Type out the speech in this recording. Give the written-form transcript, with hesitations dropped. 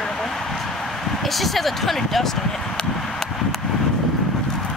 It just has a ton of dust on it.